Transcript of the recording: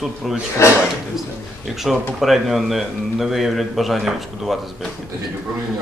Тут про відшкодування. Та й все. Якщо попередньо не виявлять бажання відшкодувати збитки. Значить, управління.